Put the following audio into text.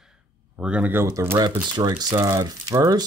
We're going to go with the Rapidstrike side first.